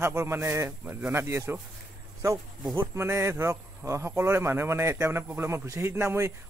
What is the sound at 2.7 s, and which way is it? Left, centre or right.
Speech, right.